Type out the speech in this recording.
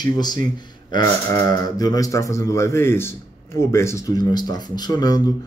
Assim, de eu não estar fazendo live é esse. O OBS Studio não está funcionando.